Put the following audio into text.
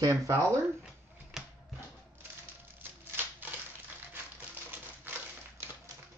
Cam Fowler.